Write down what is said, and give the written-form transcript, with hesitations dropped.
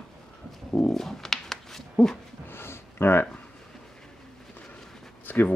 Ooh. Ooh. All right. Let's give